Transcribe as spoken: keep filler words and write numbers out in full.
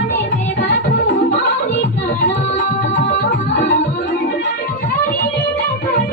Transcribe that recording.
ଦେବାକୁ ମରି ପ୍ରାଣ।